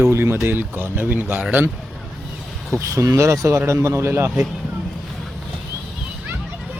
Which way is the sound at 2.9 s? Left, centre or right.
Right.